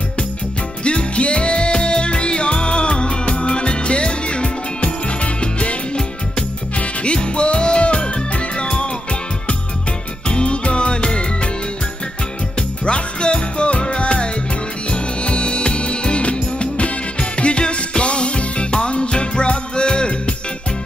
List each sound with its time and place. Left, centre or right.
0.8 s music: left
10.2 s music: left
12.5 s music: left